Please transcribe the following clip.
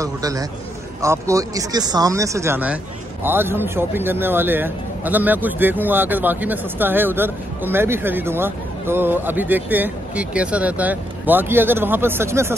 Hotel है, आपको इसके सामने से जाना है। आज हम शॉपिंग करने वाले हैं, मतलब मैं कुछ देखूंगा, अगर बाकी में सस्ता है उधर तो मैं भी खरीदूंगा। तो अभी देखते हैं कि कैसा रहता है। बाकी अगर वहाँ पर सच में सस्ता।